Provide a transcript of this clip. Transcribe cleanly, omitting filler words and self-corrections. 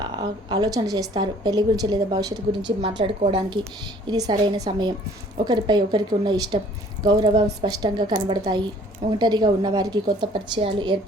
ఆలోచన చేస్తారు. పెళ్లి గురించి లేదా భవిష్యత్తు గురించి మాట్లాడుకోవడానికి ఇది సరైన సమయం. ఒకరిపై ఒకరికి ఉన్న ఇష్టం, గౌరవం స్పష్టంగా కనబడతాయి. ఒంటరిగా ఉన్నవారికి కొత్త పరిచయాలు.